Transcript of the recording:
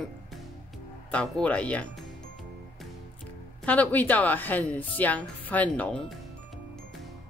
倒过来一样。它的味道啊很香很浓。